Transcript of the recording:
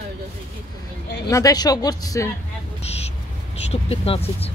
Надо еще огурцы. Штук 15.